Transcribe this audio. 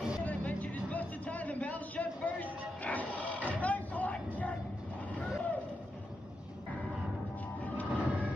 I mentioned you're supposed to tie the mouth shut first?